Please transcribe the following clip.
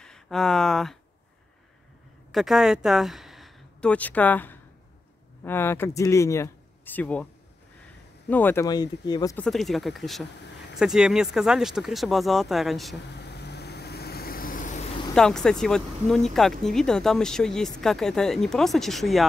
Какая-то точка, как деление всего. Ну, это мои такие. Вот посмотрите, какая крыша. Кстати, мне сказали, что крыша была золотая раньше. Там, кстати, вот, ну, никак не видно, но там еще есть, как это не просто чешуя,